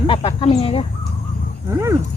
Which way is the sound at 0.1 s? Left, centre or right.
Left.